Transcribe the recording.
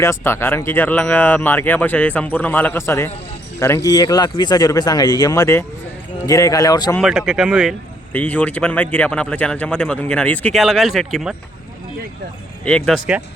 असता, कारण की जर लंग मार्के बशाचे संपूर्ण मालक असतात हे. कारण की 1,20,000 रुपये सांगायची किंमत आहे. गिराईक आल्यावर 100% कमी होईल. तर ही जोडीची पण माहिती गिरी आपण आपल्या चॅनलच्या माध्यमातून घेणार. इसकी क्या लगायल सेट किंमत? 1.10 क्या?